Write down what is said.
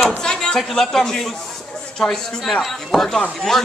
Take your left arm and try scooting out. Left arm.